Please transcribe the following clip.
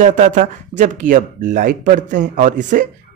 जाता था, जबकि अब लाइट पढ़ते हैं और इसे।